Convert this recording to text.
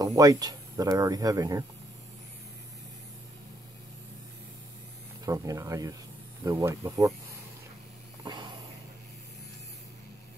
The white that I already have in here. From, you know, I used the white before.